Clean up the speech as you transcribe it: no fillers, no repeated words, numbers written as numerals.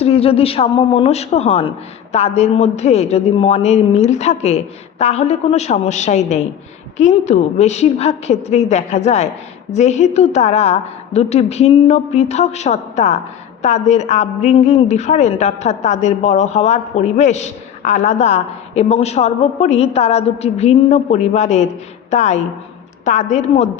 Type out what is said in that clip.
স্ত্রী যদি সমমনস্ক হন, তাদের মধ্যে যদি মনের মিল থাকে, তাহলে কোনো সমস্যাই নেই। কিন্তু বেশিরভাগ ক্ষেত্রেই দেখা যায়, যেহেতু তারা দুটি ভিন্ন পৃথক সত্তা, তাদের আপব্রিঙ্গিং ডিফারেন্ট, অর্থাৎ তাদের বড় হওয়ার পরিবেশ আলাদা এবং সর্বোপরি তারা দুটি ভিন্ন পরিবারের, তাই তাদের মধ্যে।